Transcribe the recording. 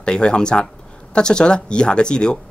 地去勘察，得出咗咧以下嘅資料。